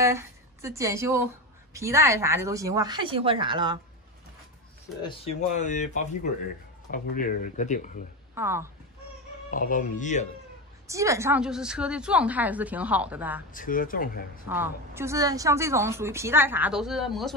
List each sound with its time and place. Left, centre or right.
0.0 s a woman's voice: centre
5.0 s speech: left
8.4 s a woman's voice: centre
9.5 s speech: left
10.9 s a woman's voice: centre
13.5 s speech: left
14.5 s a woman's voice: centre